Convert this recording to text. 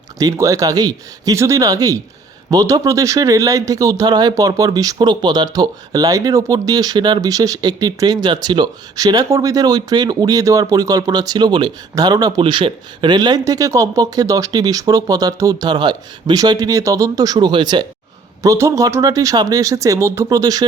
দিন কয়েক আগেই, কিছুদিন আগেই মধ্যপ্রদেশের রেললাইন থেকে উদ্ধার হয় পরপর বিস্ফোরক পদার্থ। লাইনের ওপর দিয়ে সেনার বিশেষ একটি ট্রেন যাচ্ছিল। সেনাকর্মীদের ওই ট্রেন উড়িয়ে দেওয়ার পরিকল্পনা ছিল বলে ধারণা পুলিশের। রেললাইন থেকে কমপক্ষে 10টি বিস্ফোরক পদার্থ উদ্ধার হয়। বিষয়টি নিয়ে তদন্ত শুরু হয়েছে। প্রথম ঘটনাটি সামনে এসেছে মধ্যপ্রদেশের।